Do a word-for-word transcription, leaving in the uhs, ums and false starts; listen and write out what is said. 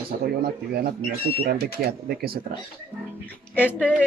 Desarrolla una actividad en la comunidad cultural de qué, de qué se trata. Este.